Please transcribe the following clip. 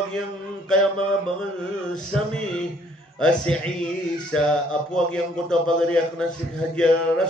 Giyangkaya manga bangsa mi a si Isa, apo a giyangkoto a pagari akn a si Hajar.